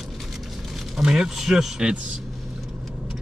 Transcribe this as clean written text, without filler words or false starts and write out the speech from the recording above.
I mean, it's just... It's...